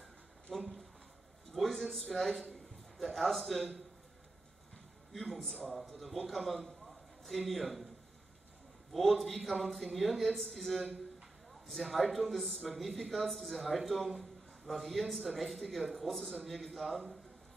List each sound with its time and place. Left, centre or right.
0.5 s a man's voice: centre
5.1 s a man's voice: centre
6.2 s a sound: centre
7.4 s a man's voice: centre
8.9 s a man's voice: centre